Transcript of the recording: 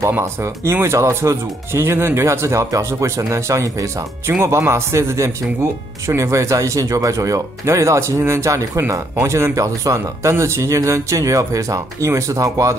宝马车。因为找到车主，秦先生留下字条表示会承担相应赔偿。经过宝马 4S 店评估，修理费在1900左右。了解到秦先生家里困难，黄先生表示算了，但是秦先生坚决要赔偿，因为是他刮的。